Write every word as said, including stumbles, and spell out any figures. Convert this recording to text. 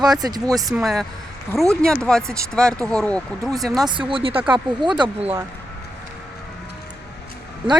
двадцять восьме грудня двадцять четвертого року. Друзі, в нас сьогодні така погода була.